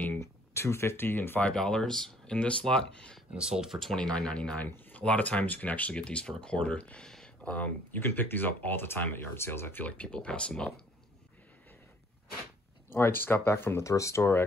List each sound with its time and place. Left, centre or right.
0.2 s speech: left
1.4 s speech: centre
3.3 s speech: centre
3.9 s speech: centre; by 9.8 s left
9.8 s speech: centre
12.9 s speech: left